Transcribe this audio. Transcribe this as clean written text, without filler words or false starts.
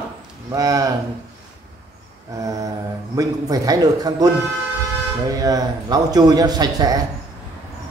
Và mình cũng phải thay nước hàng tuần rồi lau chùi cho sạch sẽ.